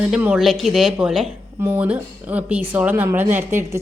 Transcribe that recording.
അതിന്റെ മുകളിലേക്ക് ഇതേപോലെ 3 പീസോളം നമ്മൾ നേരത്തെ എടുത്ത്.